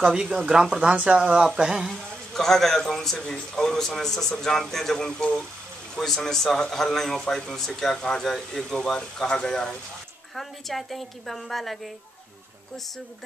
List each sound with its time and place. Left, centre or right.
0.0 s speech: centre
2.3 s speech: centre
10.3 s a woman's voice: centre